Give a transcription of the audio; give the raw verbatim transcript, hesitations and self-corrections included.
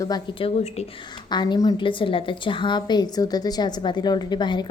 बाकीच्या गोष्टी. आणि म्हटलं चला आता चहा प्यायचं होतं, तर चहाचं पातेलं ऑलरेडी बाहेर.